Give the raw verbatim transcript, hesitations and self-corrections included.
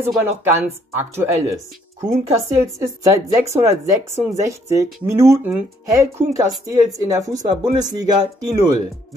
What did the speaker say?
Sogar noch ganz aktuell ist. Koen Casteels ist seit sechshundertsechsundsechzig Minuten hält Koen Casteels in der Fußball-Bundesliga die Null.